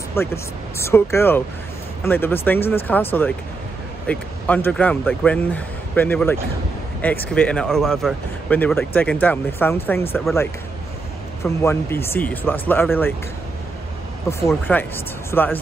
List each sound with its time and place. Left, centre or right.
0.1 s speech: centre
14.5 s speech: centre